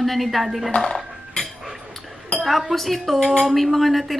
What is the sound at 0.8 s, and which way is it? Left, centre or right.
Music, centre.